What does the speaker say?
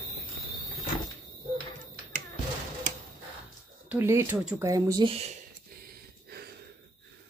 तो लेट हो चुका है मुझे।